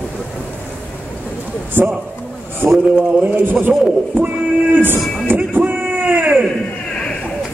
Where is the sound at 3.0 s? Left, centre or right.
Right.